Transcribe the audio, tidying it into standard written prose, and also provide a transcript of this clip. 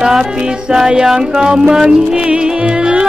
Tapi sayang kau menghilang.